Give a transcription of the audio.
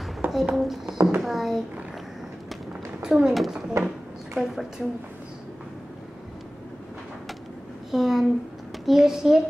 Waiting just like 2 minutes, okay? Just wait for 2 minutes. And do you see it?